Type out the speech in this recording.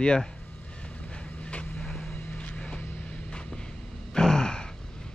Yeah.